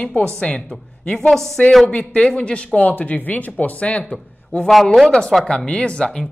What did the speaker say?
100% e você obteve um desconto de 20%, o valor da sua camisa em